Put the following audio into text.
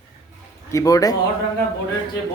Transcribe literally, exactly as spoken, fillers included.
কি বোর্ডে? গওহরডাঙ্গা বোর্ডের যে।